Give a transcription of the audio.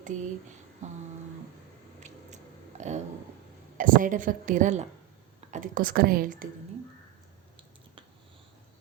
Side effect ಇರೋಲ್ಲ, ಅದಕ್ಕೋಸ್ಕರ ಹೇಳ್ತಿದ್ದೀನಿ.